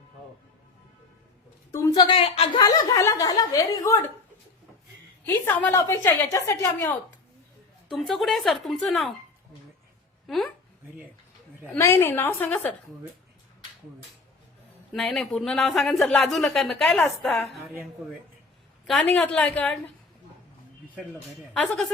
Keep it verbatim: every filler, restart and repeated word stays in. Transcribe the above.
तुमचं काय? आ, घाला घाला घाला. Very good. हीच आम्हाला अपेक्षा आहे, याच्यासाठी आम्ही आहोत. तुमचं कुठे आहे सर? तुमचं नाव हं? घरी आहे, घरी आहे. नाही नाही नाव सांगा सर. कोवे, कोवे. नाही नाही पूर्ण नाव सांगा ना सर. लाजू नका ना. काय लाजता? आर्यन कोवे. का नाही घातला I card? विसरलं, घरी आहे. असं कसं?